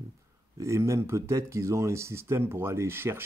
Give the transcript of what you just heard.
Et même peut-être qu'ils ont un système pour aller chercher.